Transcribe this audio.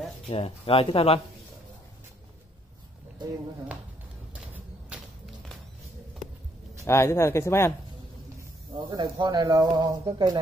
Yeah. Rồi tiếp theo luôn anh. Rồi tiếp theo là cây số mấy anh? Cái này phôi này là cái cây này.